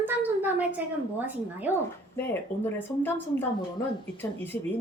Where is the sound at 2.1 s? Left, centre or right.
Centre.